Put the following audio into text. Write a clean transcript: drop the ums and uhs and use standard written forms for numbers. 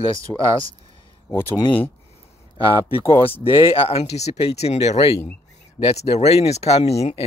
To us or to me, because they are anticipating the rain, that the rain is coming.